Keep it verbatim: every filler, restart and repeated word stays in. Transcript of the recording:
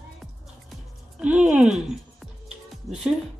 Mmm. You see?